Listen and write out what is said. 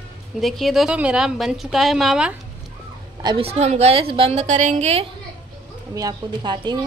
देखिए दोस्तों, मेरा बन चुका है मावा। अब इसको हम गैस बंद करेंगे। अभी आपको दिखाती हूँ।